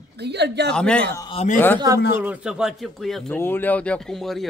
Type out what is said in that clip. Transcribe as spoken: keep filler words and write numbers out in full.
El de A mea, a mea săptămâna... Acolo să face cu el. Nu le iau de acum, Mărie.